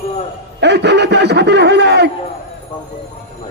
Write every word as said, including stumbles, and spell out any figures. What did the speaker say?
এই জন্য দেশ স্বাধীন হয় নাই।